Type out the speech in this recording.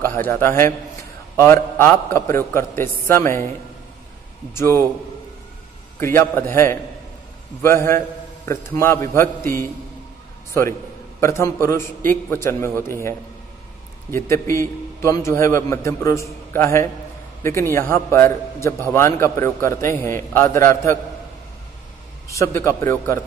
कहा जाता है। और आप का प्रयोग करते समय जो क्रियापद है वह प्रथमा विभक्ति, सॉरी, प्रथम पुरुष एक वचन में होती है। यद्यपि त्वम जो है वह मध्यम पुरुष का है, लेकिन यहाँ पर जब भवान का प्रयोग करते हैं, आदरार्थक शब्द का प्रयोग करते।